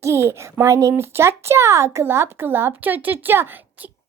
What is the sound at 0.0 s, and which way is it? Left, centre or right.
A child's voice, right.